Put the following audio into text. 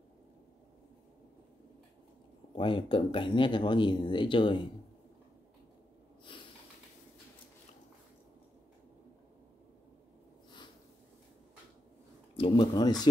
Quay cận cảnh nét cho các bác nhìn dễ chơi. Độ mượt của nó thì siêu.